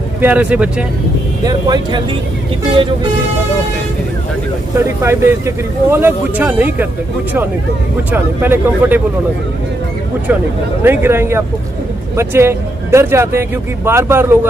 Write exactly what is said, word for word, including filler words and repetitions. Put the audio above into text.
प्यारे से बच्चे हैं, they are quite healthy. कितनी एज हो गई थी? Thirty five days के करीब। वो अलग गुच्छा नहीं करते, गुच्छा नहीं करते, गुच्छा नहीं, पहले कंफर्टेबल होना चाहिए, गुच्छा नहीं करते, नहीं गिराएंगे आपको। बच्चे डर जाते हैं क्योंकि बार बार लोग।